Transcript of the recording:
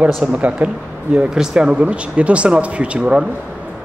ማህበረሰብ መካከል የክርስቲያን ወገኖች የተወሰኑ አጥፊዎች ይኖራሉ።